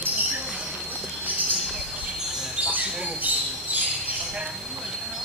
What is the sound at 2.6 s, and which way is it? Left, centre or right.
Squawk, right.